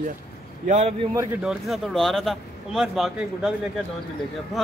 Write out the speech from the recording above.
यार अभी उमर की डोर के साथ उड़ा रहा था, उमर बाकी गुड्डा भी लेके डोर भी लेके।